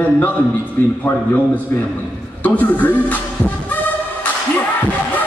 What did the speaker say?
And nothing beats being part of the Ole Miss family. Don't you agree? Yeah!